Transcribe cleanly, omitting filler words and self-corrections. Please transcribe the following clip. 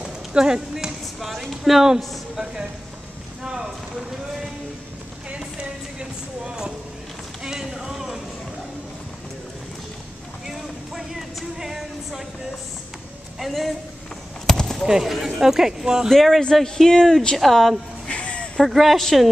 Go ahead. Need spotting No. Okay. No, we're doing handstands against the wall. And you put your two hands like this, and then. Okay. Okay. Well, there is a huge progression.